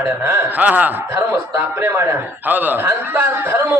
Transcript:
ಮಾಡ್ಯಾನ. ಹಾ ಹಾ ಧರ್ಮ ಸ್ಥಾಪನೆ ಮಾಡ್ಯಾನ. ಹೌದು. ಅಂತ ಧರ್ಮ.